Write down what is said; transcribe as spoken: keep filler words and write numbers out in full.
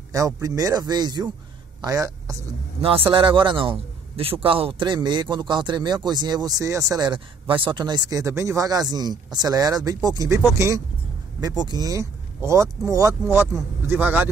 É a primeira vez, viu? Aí, não acelera agora não. Deixa o carro tremer. Quando o carro tremer uma coisinha, aí você acelera. Vai soltando a esquerda bem devagarzinho. Acelera bem pouquinho, bem pouquinho. Bem pouquinho. Ótimo, ótimo, ótimo. Devagar.